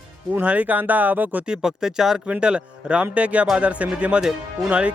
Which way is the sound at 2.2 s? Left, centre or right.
Right.